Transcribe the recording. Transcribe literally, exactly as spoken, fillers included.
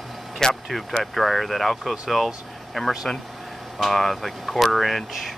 Cap tube type dryer that Alco sells, Emerson. Uh, it's like a quarter inch.